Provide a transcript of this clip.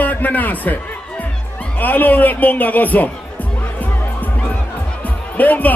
Word me now say. All over at Munga go so. Munga.